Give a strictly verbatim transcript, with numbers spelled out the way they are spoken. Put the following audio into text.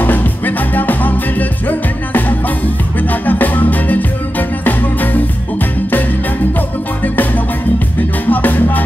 Without the family, children are suffer. Without the family, children are suffering. Who can teach them go before they go away? They don't have the.